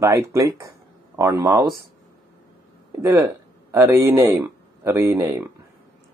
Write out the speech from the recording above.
Right click on mouse, ഇതിൽ rename.